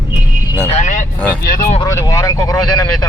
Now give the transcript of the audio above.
కానీ ఏదో ఒక రోజు, వారానికి ఒక రోజైనా మీతో.